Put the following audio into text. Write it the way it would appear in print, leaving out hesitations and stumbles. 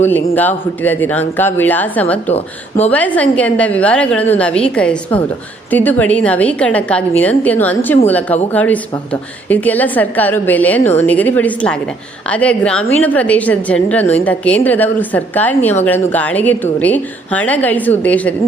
ಲಿಂಗ, ಹುಟ್ಟಿದ ದಿನಾಂಕ, ವಿಳಾಸ ಮತ್ತು ಮೊಬೈಲ್ ಸಂಖ್ಯೆಯಂಥ ವಿವರಗಳನ್ನು ನವೀಕರಿಸಬಹುದು. ತಿದ್ದುಪಡಿ, ನವೀಕರಣಕ್ಕಾಗಿ ವಿನಂತಿಯನ್ನು ಅಂಚೆ ಮೂಲಕವೂ ಕಳುಹಿಸಬಹುದು. ಇದಕ್ಕೆಲ್ಲ ಸರ್ಕಾರ ಬೆಲೆಯನ್ನು ನಿಗದಿಪಡಿಸಲಾಗಿದೆ. ಆದರೆ ಗ್ರಾಮೀಣ ಪ್ರದೇಶದ ಜನರನ್ನು ಇಂಥ ಕೇಂದ್ರದವರು ಸರ್ಕಾರಿ ನಿಯಮಗಳನ್ನು ಗಾಳಿಗೆ ತೂರಿ ಹಣ ಗಳಿಸುವ ಉದ್ದೇಶದಿಂದ.